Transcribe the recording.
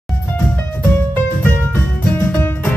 (no speech)